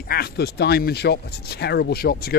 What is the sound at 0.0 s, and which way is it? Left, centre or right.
Speech, left.